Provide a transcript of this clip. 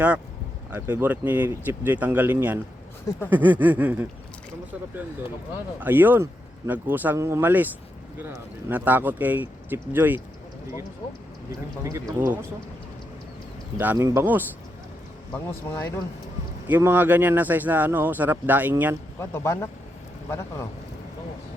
Shark. Ay, favorite ni Chief Joy tanggalin yan. Pero masarap yan, Dol. Ayun, nagkusang umalis. Grabe. Natakot kay Chief Joy. Dikit, dikit, dikit ng Oo. bangus, oh. Daming bangus. Bangus mga idol. Yung mga ganyan na size na ano, sarap daing yan. Kuwan to, banak. Banak ano?